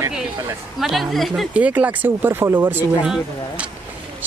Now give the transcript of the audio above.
मतलब 1 लाख से ऊपर फॉलोअर्स हुए हैं।